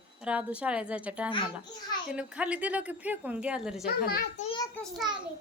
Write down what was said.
राधू शाळेत जायच्या टायमाला तिने खाली दिलं की फेकून गॅलरीच्या खाली. आता एकच.